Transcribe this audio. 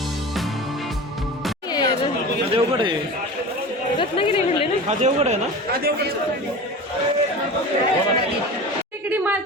हा देवगड आहे. रत्नागिरी म्हणले ना? हा देवगड आहे ना? इकडे.